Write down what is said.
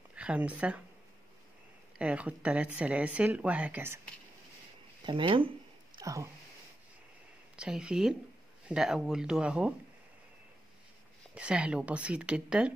5، اخد 3 سلاسل وهكذا. تمام اهو، شايفين ده أول دور اهو، سهل وبسيط جدا.